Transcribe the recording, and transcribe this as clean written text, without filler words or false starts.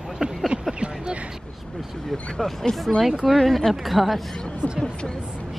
Especially Epcot. It's like we're in Epcot.